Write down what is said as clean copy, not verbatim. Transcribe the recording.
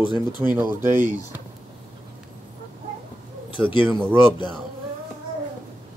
In between those days to give him a rub down.